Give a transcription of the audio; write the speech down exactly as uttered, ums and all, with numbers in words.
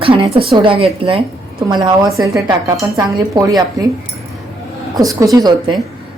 खाण्याचा सोडा घेतला आहे, तुम्हाला हवं असेल तर टाका, पण चांगली पोळी आपली खुसखुशीत होते.